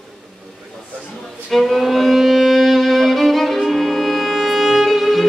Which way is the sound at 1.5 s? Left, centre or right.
Centre.